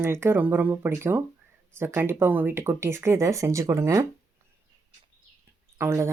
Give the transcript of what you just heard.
ரொம்ப ரொம்ப பிடிக்கும். ஸோ கண்டிப்பாக உங்கள் வீட்டு குட்டீஸ்க்கு இதை செஞ்சு கொடுங்க. அவ்வளோதான்.